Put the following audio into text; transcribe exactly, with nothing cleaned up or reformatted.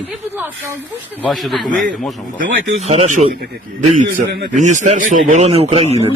Ви, будь ласка, озвучте Ваші документи можна, будь ласка? Давайте озвучуйте Хорошо, так, як є. дивіться, Міністерство оборони України.